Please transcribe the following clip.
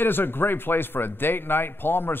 It is a great place for a date night. Palmer's